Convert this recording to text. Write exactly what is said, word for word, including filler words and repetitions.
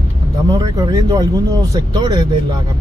Andamos recorriendo algunos sectores de la